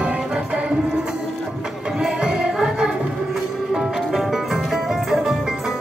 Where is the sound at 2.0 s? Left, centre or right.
Centre.